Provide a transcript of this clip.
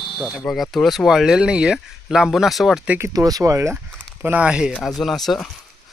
हे बघा, तुळस वाळलेली नाही आहे. लांबून असं वाटतंय की तुळस वाळल्या, पण आहे अजून असं.